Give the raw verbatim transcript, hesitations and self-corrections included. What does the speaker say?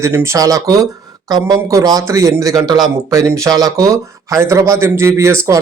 నిమిషాలకు, ఖమ్మంకు రాత్రి ఎనిమిది గంటల ముప్పై నిమిషాలకు, హైదరాబాద్ ఎంజీబీఎస్కు.